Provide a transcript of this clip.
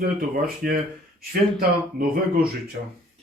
To właśnie święta nowego życia.